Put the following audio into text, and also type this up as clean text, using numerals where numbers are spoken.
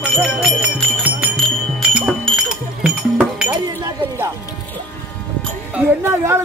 கறி என்ன கறிடா? என்ன வேலை?